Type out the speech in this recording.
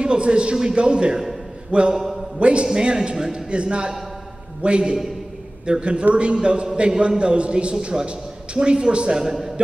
Says, should we go there? Well, Waste Management is not waiting. They're converting those, they run those diesel trucks 24/7.